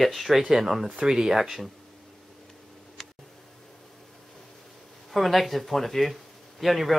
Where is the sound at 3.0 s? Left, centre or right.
Centre.